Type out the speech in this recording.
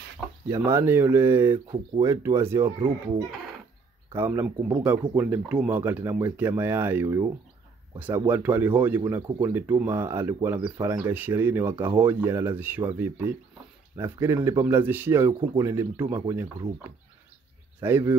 Jamani, yule kuku wetu wazee wa grupu, kama mnamkumbuka, kuku nilimtuma wakati namwekea mayai huyu, kwa sababu watu walihoji, kuna kuku nilituma alikuwa na vifaranga 20, wakahoji analazishiwa vipi. Nafikiri nilipomlazishia huyu kuku nilimtuma kwenye grupu. Sasa hivi.